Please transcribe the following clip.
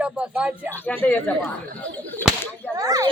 சாட்சியா? எந்த ஏசப்பா?